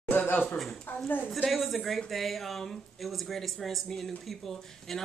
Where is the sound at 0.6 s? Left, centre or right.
Centre.